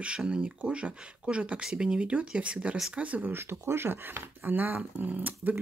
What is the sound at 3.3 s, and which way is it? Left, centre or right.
Speech, right.